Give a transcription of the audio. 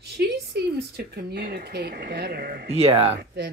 She seems to communicate better. Yeah.